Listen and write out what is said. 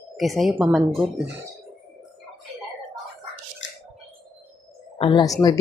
Kay sayo pa man gud. Alas 9.